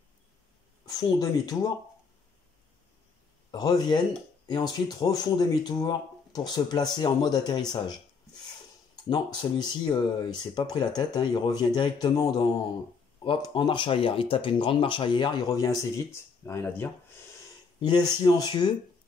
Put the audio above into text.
font demi-tour, reviennent et ensuite refont demi-tour pour se placer en mode atterrissage. Non, celui-ci, il s'est pas pris la tête, hein, il revient directement hop, en marche arrière. Il tape une grande marche arrière, il revient assez vite, rien à dire. Il est silencieux.